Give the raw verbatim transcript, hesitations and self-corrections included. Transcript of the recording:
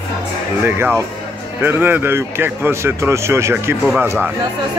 Legal. Fernanda, e o que é que você trouxe hoje aqui pro bazar? Nós trouxemos